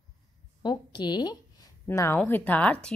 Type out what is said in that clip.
Okay, now Hitarth,